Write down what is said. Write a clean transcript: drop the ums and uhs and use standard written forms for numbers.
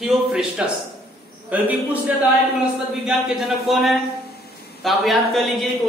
Theophrastus. कभी पूछ लेता है कि वनस्पति विज्ञान के जनक कौन है, तो आप याद कर लीजिए कि।